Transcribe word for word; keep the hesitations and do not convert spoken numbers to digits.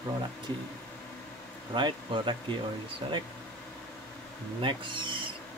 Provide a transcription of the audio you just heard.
Product key. Right, product key already select. Next.